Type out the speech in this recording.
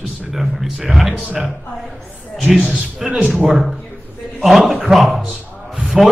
Just say that for me. Say, I accept Jesus' finished work on the cross for